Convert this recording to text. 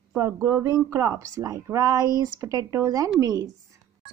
for growing crops like rice, potatoes and maize.